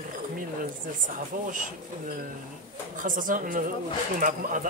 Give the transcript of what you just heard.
الرقمي للصحافة، واش خاصة ان دخلوا معكم أعضاء.